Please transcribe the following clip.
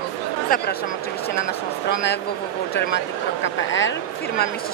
Zapraszam oczywiście na naszą stronę www.gelmatic.pl. Firma mieści